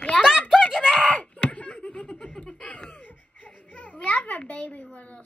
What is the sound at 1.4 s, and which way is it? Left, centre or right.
Laughter, left.